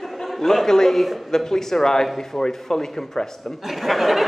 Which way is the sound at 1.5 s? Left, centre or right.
Centre.